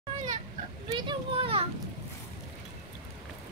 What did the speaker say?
We don't wanna.